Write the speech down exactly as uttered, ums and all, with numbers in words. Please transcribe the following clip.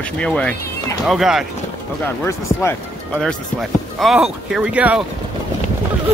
Push me away. Oh God. Oh God, where's the sled? Oh, there's the sled. Oh, here we go.